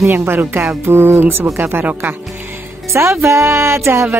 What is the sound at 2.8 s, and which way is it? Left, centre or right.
Speech, right.